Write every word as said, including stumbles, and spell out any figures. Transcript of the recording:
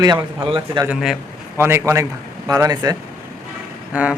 আমার কাছে ভালো লাগছে, যার জন্য অনেক অনেক ভাড়া নিছে।